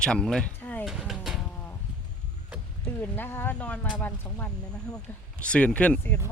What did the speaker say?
ฉ่ำเลย ใช่ค่ะ ตื่นนะคะ นอนมาวันสองวันแล้วนะคะมันก็ สื่นขึ้น ตื่น